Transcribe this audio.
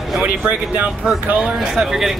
And when you break it down per color and stuff, you're getting